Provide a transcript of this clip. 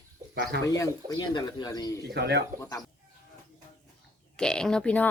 ไปเยี่ยงแต่ละเทื่อนี่ กินข้าวแล้ว บ่ต่ำ แกงเนาะพี่น้อง